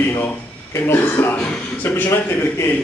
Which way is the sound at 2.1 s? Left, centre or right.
Left.